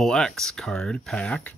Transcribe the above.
X card pack.